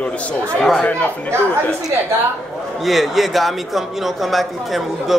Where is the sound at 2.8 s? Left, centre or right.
Centre.